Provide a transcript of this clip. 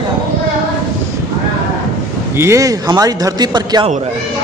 ये हमारी धरती पर क्या हो रहा है?